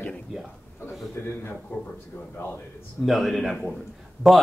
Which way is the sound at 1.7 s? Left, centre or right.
Left.